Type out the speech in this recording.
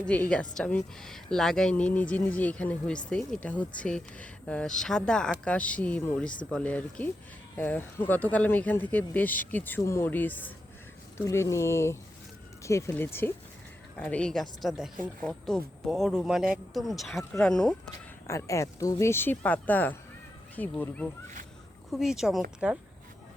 যে এই গাছটা আমি লাগাইনি, নিজে নিজে এখানে হয়েছে। এটা হচ্ছে সাদা আকাশি মরিচ বলে আর কি। গতকাল আমি এখান থেকে বেশ কিছু মরিচ তুলে নিয়ে খেয়ে ফেলেছি। আর এই গাছটা দেখেন কত বড়, মানে একদম ঝাঁকড়ানো, আর এত বেশি পাতা, কি বলবো, খুবই চমৎকার।